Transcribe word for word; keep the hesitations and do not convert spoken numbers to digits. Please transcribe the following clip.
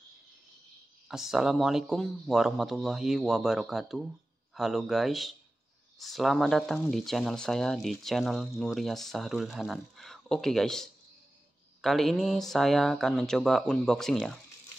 Assalamualaikum warahmatullahi wabarakatuh. Halo guys, selamat datang di channel saya, di channel Nurias Sahrul Hanan. Oke guys, kali ini saya akan mencoba unboxing ya.